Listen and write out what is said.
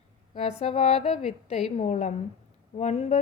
கசவாத வித்தை மூலம் 9.